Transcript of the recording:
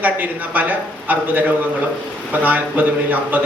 കണ്ടിരുന്ന പല അർബുദ രോഗങ്ങളും ഇപ്പൊ 40കളിൽ 50.